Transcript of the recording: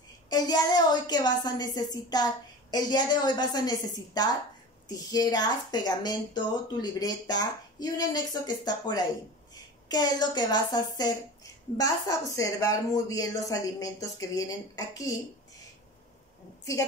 El día de hoy, ¿qué vas a necesitar? El día de hoy vas a necesitar tijeras, pegamento, tu libreta y un anexo que está por ahí. ¿Qué es lo que vas a hacer? Vas a observar muy bien los alimentos que vienen aquí. Fíjate.